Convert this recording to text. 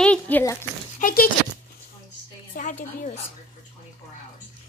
You're lucky. Hey, KJ. Say hi to viewers.